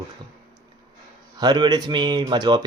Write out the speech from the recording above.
उठलो. हर वेळेस मी माझ्या ऑफिस.